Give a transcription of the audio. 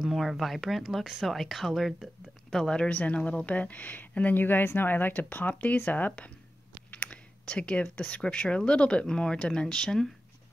More vibrant look, so I colored the letters in a little bit. And then you guys know I like to pop these up to give the scripture a little bit more dimension.